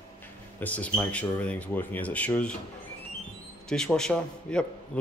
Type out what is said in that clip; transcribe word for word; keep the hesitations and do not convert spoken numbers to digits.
Let's just make sure everything's working as it should. Dishwasher, yep.